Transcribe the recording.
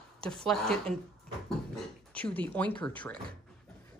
Deflect it and to the oinker trick.